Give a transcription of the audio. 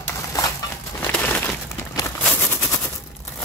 (no speech)